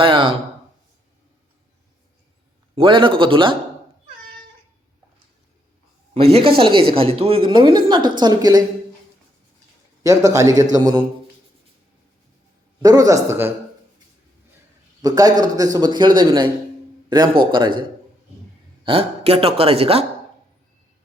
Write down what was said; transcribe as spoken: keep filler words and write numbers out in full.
काय अंग? गोळ्या नको का तुला? मग हे कशाला घ्यायचं खाली? तू एक नवीनच नाटक चालू केलंय, एकदा खाली घेतलं म्हणून. दररोज असतं का? बरं, काय करतो त्यासोबत? खेळता बी नाही, रॅम्प वॉक करायचे, हां, कॅटवॉक करायचे का?